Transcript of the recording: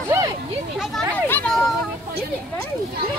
Good. You did very good. You did very good.